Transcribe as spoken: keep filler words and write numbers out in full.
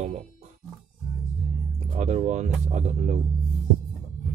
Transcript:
Lomok. The other ones, I don't know.